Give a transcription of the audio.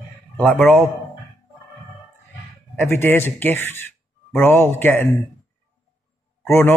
Like, we're all, every day is a gift. We're all getting grown.